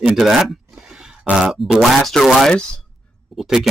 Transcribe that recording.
Into that. Blaster-wise, we'll take you